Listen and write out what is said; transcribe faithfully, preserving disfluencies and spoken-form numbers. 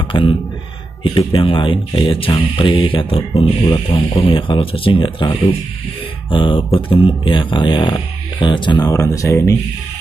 Makan hidup yang lain kayak jangkrik ataupun ulat hongkong ya. Kalau cacing nggak terlalu uh, buat gemuk ya, kayak uh, channa oranye saya ini.